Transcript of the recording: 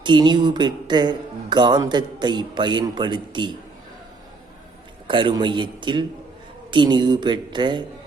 திணிவு பெற்ற காந்தத்தை பயன்படுத்தி, கருமையத்தில் திணிவு பெற்ற